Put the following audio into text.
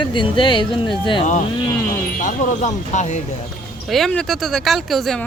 দিন যে এই জন্য যে। তারপরে দাম থাকে এটা। এমনি তো কালকেও জ্যাম।